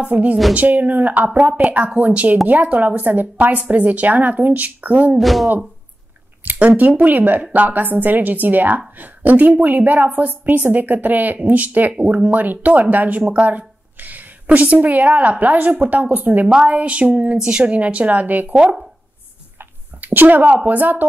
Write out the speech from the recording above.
Disney Channel aproape a concediat-o la vârsta de 14 ani atunci când, în timpul liber, da, ca să înțelegeți ideea, în timpul liber a fost prinsă de către niște urmăritori, dar nici măcar pur și simplu era la plajă, purta un costum de baie și un lănțișor din acela de corp. Cineva a pozat-o.